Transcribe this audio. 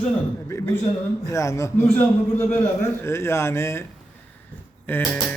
Nurcan Hanım. Nurcan Hanım. Yani Nurcan Hanım'la burada beraber. Yani.